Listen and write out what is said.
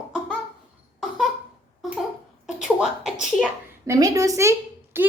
อ๋อ อ๋อ อ๋อชัวเชียไหนไม่ดูสิ